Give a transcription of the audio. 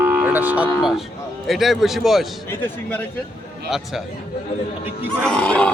এটা 7 মাস, এটাই বেশি বয়স। এই যে সিং মারাইছে। আচ্ছা। আপনি কি করে বুঝবেন?